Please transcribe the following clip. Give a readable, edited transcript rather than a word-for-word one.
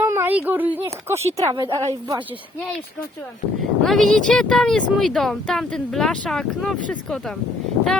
A Igor niech kosi trawę dalej w bazie. Nie, już skończyłem. No widzicie, tam jest mój dom, tamten blaszak, no wszystko tam.